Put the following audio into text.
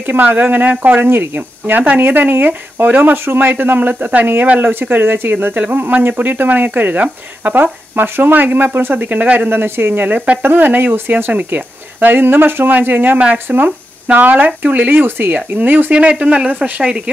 ആകെ അങ്ങനെ കുഴഞ്ഞിരിക്കും. ഞാൻ തനിയെ തനിയെ ഓരോ മഷ്റൂമായിട്ട് നമ്മൾ തനിയെ വെള്ളം ഒഴിച്ച് കഴുകുക ചെയ്യുന്നത്. ചിലപ്പം മഞ്ഞപ്പൊടി ഇട്ട് വേണമെങ്കിൽ കഴുകാം. അപ്പോൾ മഷ്റൂം വാങ്ങിക്കുമ്പോൾ എപ്പോഴും ശ്രദ്ധിക്കേണ്ട കാര്യം എന്താണെന്ന് വെച്ച് കഴിഞ്ഞാൽ പെട്ടെന്ന് തന്നെ യൂസ് ചെയ്യാൻ ശ്രമിക്കുക. അതായത് ഇന്ന് മഷ്റൂം വാങ്ങിച്ചു കഴിഞ്ഞാൽ മാക്സിമം നാളേക്കുള്ളിൽ യൂസ് ചെയ്യുക. ഇന്ന് യൂസ് ചെയ്യണ ഏറ്റവും നല്ലത് ഫ്രഷ് ആയിരിക്കും.